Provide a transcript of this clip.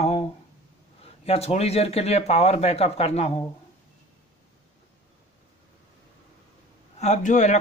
हो या थोड़ी देर के लिए पावर बैकअप करना हो। अब जो